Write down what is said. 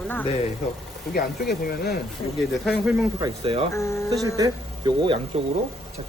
네, 그래서 여기 안쪽에 보면은 여기 이제 사용 설명서가 있어요. 쓰실 때 요거 양쪽으로.